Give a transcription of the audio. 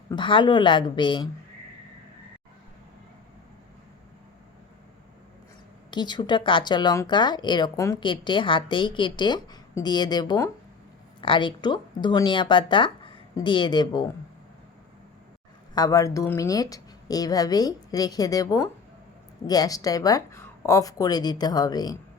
ভালো লাগবে। কিছুটা কাঁচা লঙ্কা এরকম কেটে, হাতেই কেটে দিয়ে দেব, আর একটু ধনিয়া পাতা দিয়ে দেব। আবার 2 মিনিট এইভাবেই রেখে দেব। গ্যাসটা এবার অফ করে দিতে হবে।